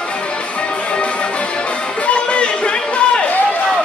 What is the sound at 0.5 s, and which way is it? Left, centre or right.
Music, left.